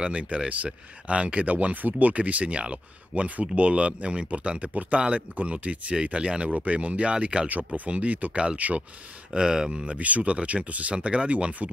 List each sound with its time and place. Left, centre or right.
0.0 s speech: right
6.1 s speech: right
7.4 s speech: right
7.9 s speech: right
9.3 s speech: right
9.8 s speech: right